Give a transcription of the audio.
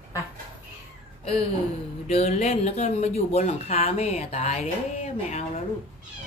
ไป เออ เดินเล่นแล้วก็มาอยู่บนหลังคาแม่ตายแล้วไม่เอาแล้วลูก